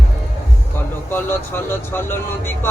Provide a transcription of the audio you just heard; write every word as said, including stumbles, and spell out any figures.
Call call ছল ছল নদী।